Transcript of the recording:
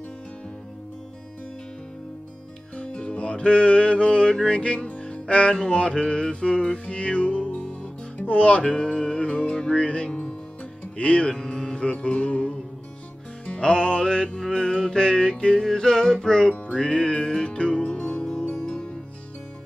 There's water for drinking and water for fuel, water for breathing, even for pools. All it will take is appropriate tools.